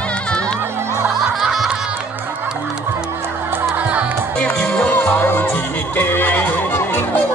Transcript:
影响头一家。